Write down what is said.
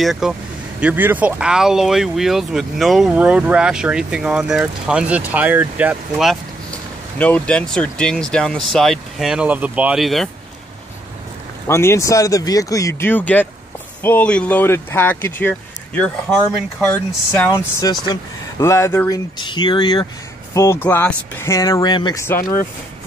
Vehicle. Your beautiful alloy wheels with no road rash or anything on there. Tons of tire depth left. No dents or dings down the side panel of the body there. On the inside of the vehicle, you do get fully loaded package here. Your Harman Kardon sound system, leather interior, full glass panoramic sunroof.